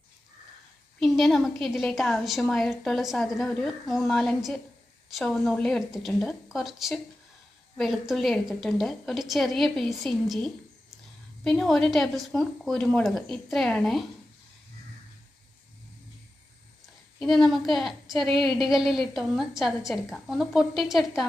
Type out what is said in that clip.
പിന്നെ നമുക്ക് ഇതിലേക്ക് ആവശ്യമായിട്ടുള്ള സാധനം ഒരു 3-4 ചുവന്നുള്ളി എടുത്തിട്ടുണ്ട്, കുറച്ച് വെളുത്തുള്ളി എടുത്തിട്ടുണ്ട്, ഒരു ചെറിയ പീസ് ഇഞ്ചി, പിന്നെ 1 ടേബിൾ സ്പൂൺ കുരുമുളക്. ഇത്രയാണ്. ഇത് നമുക്ക് ചെറിയ ഇടികല്ലിലിട്ടൊന്ന് ചതച്ചെടുക്കാം. ഒന്ന് പൊട്ടിച്ചെടുത്താൽ.